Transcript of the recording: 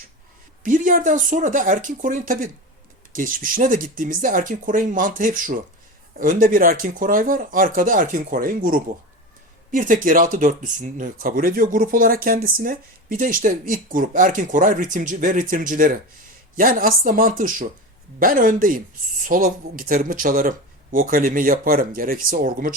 Bir yerden sonra da Erkin Koray'ın tabii geçmişine de gittiğimizde Erkin Koray'ın mantığı hep şu. Önde bir Erkin Koray var, arkada Erkin Koray'ın grubu. Bir tek yeraltı dörtlüsünü kabul ediyor grup olarak kendisine. Bir de işte ilk grup Erkin Koray ritimci ve ritimcileri. Yani aslında mantığı şu. Ben öndeyim. Solo gitarımı çalarım. Vokalimi yaparım. Gerekirse orgumu.